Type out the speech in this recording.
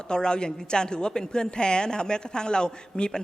ต่อเราอย่างจริงจังถือว่าเป็นเพื่อนแท้นะคะแม้กระทั่งเรามีปัญ